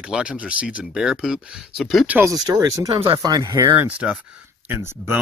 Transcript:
A lot of times there's seeds in bear poop. So poop tells a story. Sometimes I find hair and stuff and bone.